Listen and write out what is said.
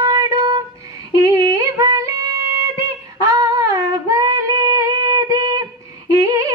ఈ వలేది ఆ వలేది ఈ.